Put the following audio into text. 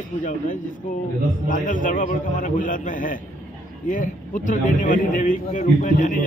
पूजा होता है जिसको रांदल दरबार बोल के हमारा गुजरात में है। ये पुत्र देने वाली देवी के रूप में जानी।